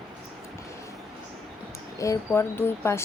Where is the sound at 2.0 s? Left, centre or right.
Centre.